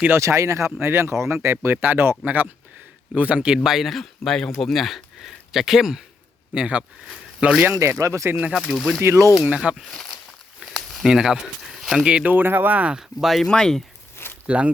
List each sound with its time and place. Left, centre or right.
0.2 s speech: right; by 6.0 s centre
6.5 s speech: centre
7.7 s speech: right
8.7 s speech: centre
9.0 s speech: right
9.9 s speech: centre
11.0 s speech: centre
12.0 s speech: centre
13.1 s speech: centre
14.4 s speech: centre